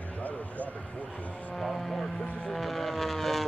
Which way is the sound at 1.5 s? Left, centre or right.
Centre.